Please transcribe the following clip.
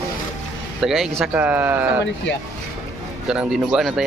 Tagay isa ka Sama ni siya. Kanang dinuguan na tayo.